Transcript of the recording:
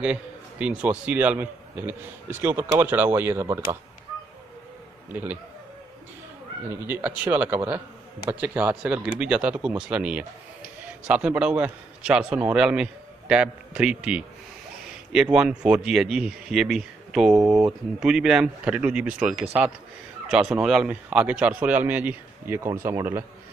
आगे 380 रियाल में देख लें, इसके ऊपर कवर चढ़ा हुआ है ये रबड़ का, देख लें, यानी कि ये अच्छे वाला कवर है, बच्चे के हाथ से अगर गिर भी जाता है तो कोई मसला नहीं है। साथ में पड़ा हुआ है 409 रियाल में टैब 3T 814G है जी ये भी, तो 2 GB RAM 32 GB storage के साथ 409 रियाल में। आगे 400 रियाल में है जी, ये कौन सा मॉडल है?